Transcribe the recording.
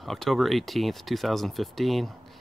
October 18th, 2015.